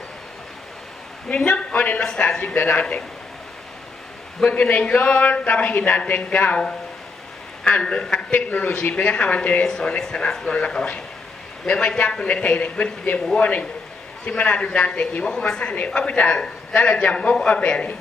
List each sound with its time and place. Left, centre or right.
1.3 s a man's voice: centre
2.5 s speech: left
4.4 s a man's voice: left
7.6 s a man's voice: left
8.3 s a man's voice: left
9.7 s a man's voice: centre
15.2 s a man's voice: centre